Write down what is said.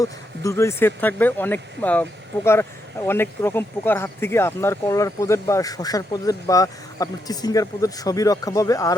দুটোই সেফ থাকবে। অনেক রকম পোকার হাত থেকে আপনার করলার প্রজেক্ট বা শশার প্রজেক্ট বা আপনার চিচিঙ্গার প্রজেক্ট সবই রক্ষা পাবে। আর।